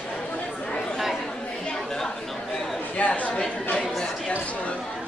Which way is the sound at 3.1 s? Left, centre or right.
Left.